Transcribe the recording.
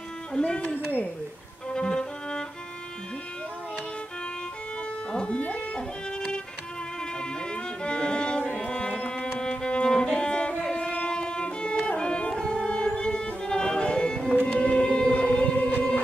Amazing Grace. No. Oh, yeah. Amazing Grace. Amazing Grace.